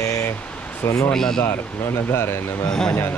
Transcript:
So no nadar, no nadar en mañana.